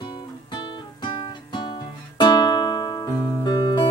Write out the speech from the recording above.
(no speech)